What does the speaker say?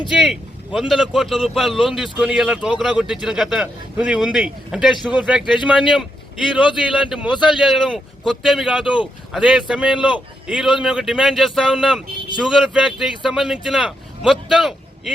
నుంచి వందల కోట్ల రూపాయలు లోన్ తీసుకొని ఇలా టోకరా కొట్టించిన కథ ఉంది. అంటే షుగర్ ఫ్యాక్టరీ యాజమాన్యం ఈ రోజు ఇలాంటి మోసాలు చేయడం కొత్తేమి కాదు. అదే సమయంలో ఈ రోజు మేము డిమాండ్ చేస్తా ఉన్నాం, షుగర్ ఫ్యాక్టరీకి సంబంధించిన మొత్తం ఈ